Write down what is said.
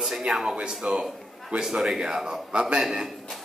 Consegniamo questo regalo, va bene?